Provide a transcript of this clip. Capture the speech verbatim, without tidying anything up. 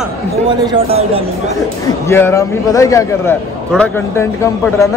तो वाले शॉट आज डालूंगा। ये हरामी पता है क्या कर रहा है, थोड़ा कंटेंट कम पड़ रहा है ना।